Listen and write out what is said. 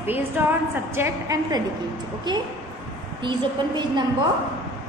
Based on subject and predicate. Okay, please open page number.